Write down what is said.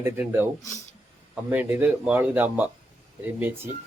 കണ്ടിട്ടുണ്ടാവും. അമ്മയുണ്ട്. ഇത് മാളുവിന്റെ അമ്മ രമ്യച്ചി.